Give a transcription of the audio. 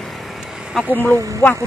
Aku mluwah aku.